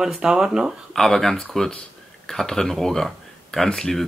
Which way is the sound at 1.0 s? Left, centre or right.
Centre.